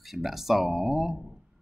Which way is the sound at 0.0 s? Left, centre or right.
Centre.